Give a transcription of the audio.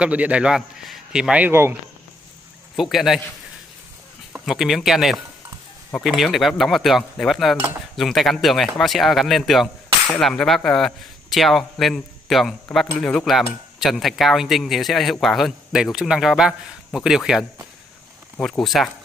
Cấp nội địa Đài Loan. Thì máy gồm phụ kiện đây, một cái miếng ke nền, một cái miếng để bác đóng vào tường, để bác dùng tay gắn tường này, các bác sẽ gắn lên tường, sẽ làm cho bác treo lên tường. Các bác nhiều lúc làm trần thạch cao linh tinh thì sẽ hiệu quả hơn, đầy đủ chức năng cho các bác. Một cái điều khiển, một củ sạc.